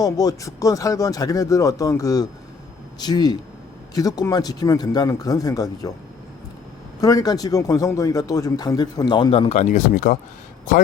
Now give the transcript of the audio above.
뭐 죽건 살건 자기네들 어떤 그 지위, 기득권만 지키면 된다는 그런 생각이죠. 그러니까 지금 권성동이가 또 지금 당대표 나온다는 거 아니겠습니까?